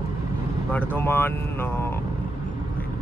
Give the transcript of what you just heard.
Bardhaman.